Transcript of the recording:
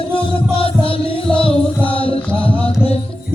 খেজুর পাটালি লও তার সাথে।